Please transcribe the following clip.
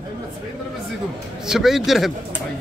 70 درهم الزيتون. 70 درهم.